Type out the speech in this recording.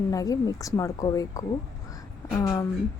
ಚೆನ್ನಾಗಿ ಮಿಕ್ಸ್ ಮಾಡ್ಕೋಬೇಕು.